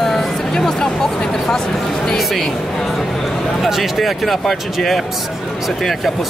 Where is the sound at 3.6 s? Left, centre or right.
Centre.